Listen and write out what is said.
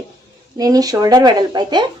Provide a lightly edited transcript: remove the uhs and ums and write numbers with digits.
నేను ఈ షోల్డర్ వెడల్పు అయితే